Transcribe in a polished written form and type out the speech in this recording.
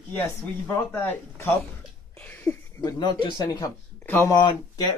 Yes, we brought that cup, but not just any cup. Come on, get.